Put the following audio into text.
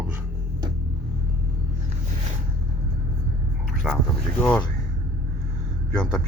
Myślałem, że będzie gorzej. Piąta.